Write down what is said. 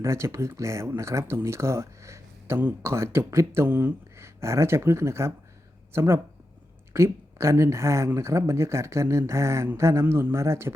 ราชพฤกษ์แล้วนะครับ ตรงนี้ก็ ต้องขอจบคลิปตรงราชพฤกษ์นะครับ สำหรับ คลิปการเดินทางนะครับ บรรยากาศการเดินทางท่าน้ำนนท์มาราช